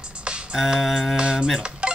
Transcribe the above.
Middle.